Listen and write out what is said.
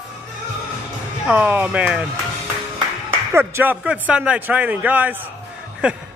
Oh man. Good job. Good Sunday training, guys.